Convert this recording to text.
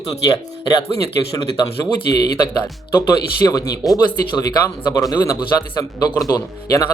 Тут є ряд винятків, якщо люди там живуть і так далі. Тобто іще в одній області чоловікам заборонили наближатися до кордону. Я нагадаю,